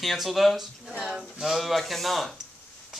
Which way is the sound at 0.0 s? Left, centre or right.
Centre.